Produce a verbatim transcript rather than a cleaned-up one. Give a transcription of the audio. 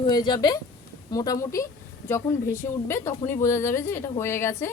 হয়ে যাবে মোটামুটি, যখন ভেসে উঠবে তখনই বোঝা যাবে যে এটা হয়ে গেছে।